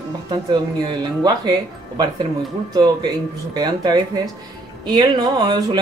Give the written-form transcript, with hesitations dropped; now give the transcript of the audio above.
Bastante dominio del lenguaje, o parecer muy culto, incluso pedante a veces. Y él no, su